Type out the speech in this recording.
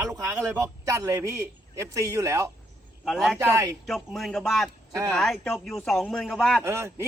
ลูกค้าก็เลยบอกจัดเลยพี่ FC อยู่แล้ว ตอนแรก พร้อมจ่าย จบ10,000กว่าบาท สุดท้ายจบอยู่20,000กว่าบาท เออนี่